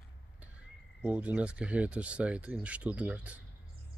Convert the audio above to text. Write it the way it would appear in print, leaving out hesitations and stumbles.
World UNESCO Heritage Site in Stuttgart.